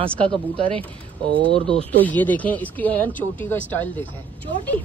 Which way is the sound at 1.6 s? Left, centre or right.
Centre.